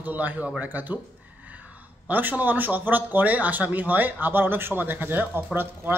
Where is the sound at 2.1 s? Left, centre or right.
Right.